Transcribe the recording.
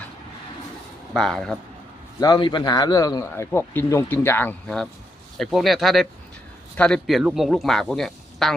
บ่านะครับ แล้วมีปัญหาเรื่องไอ้พวกกินยงกินยางนะครับไอ้พวกเนี้ยถ้าได้เปลี่ยนลูกมงลูกหมากพวกเนี้ยตั้ง